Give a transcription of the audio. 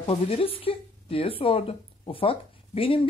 Yapabiliriz ki diye sordu. Ufak, benim